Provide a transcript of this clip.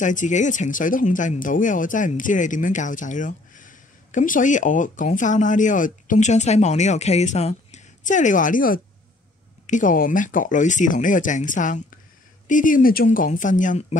制自己嘅情緒都控制唔到嘅，我真係唔知你點樣教仔咯。咁所以我講翻啦，呢個東張西望呢個 case 啦，即係你話呢個咩郭女士同呢個鄭生呢啲咁嘅中港婚姻，咪